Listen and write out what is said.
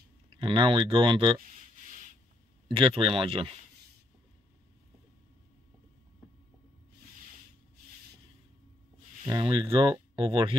And now we go on the gateway module. And we go over here.